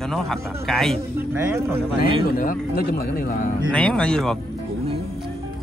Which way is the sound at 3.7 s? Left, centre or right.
Centre.